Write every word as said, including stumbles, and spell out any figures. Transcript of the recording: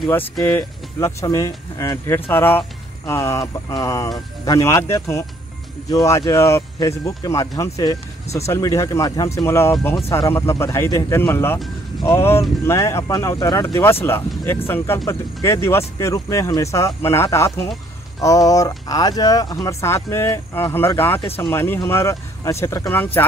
दिवस के उपलक्ष्य में ढेर सारा धन्यवाद देता हूँ, जो आज फेसबुक के माध्यम से, सोशल मीडिया के माध्यम से मोला बहुत सारा मतलब बधाई दे तेन मन ला। और मैं अपन अवतरण दिवस ला एक संकल्प के दिवस के रूप में हमेशा मनात आत हूँ। और आज हमारे साथ में हमारे गांव के सम्मानी हमारे क्षेत्र क्रमांक चार।